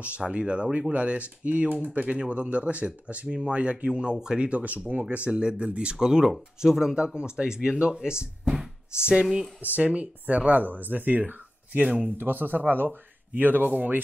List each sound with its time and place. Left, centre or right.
0.3 s speech: right
4.5 s speech: right; by 9.5 s centre
9.9 s speech: right
12.2 s speech: right